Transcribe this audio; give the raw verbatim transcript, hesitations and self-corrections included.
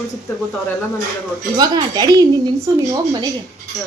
ಸಿಗ್ತಾರೆ ಗೊತ್ತಾ, ಅವರೆಲ್ಲ ನನಗೆ ನೋಡ್ತಾರೆ. ಇವಾಗ ಡ್ಯಾಡಿ, ನೀನು ನಿಲ್ಸು, ನೀನು ಹೋಗಿ ಮನೆಗೆ.